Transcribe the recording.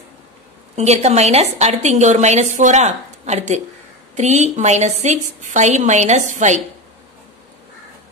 இங்க இருக்க மைனஸ், அடுத்து இங்க ஒரு மைனஸ் 4ஆ, அடுத்து 3 minus 6 5 minus 5.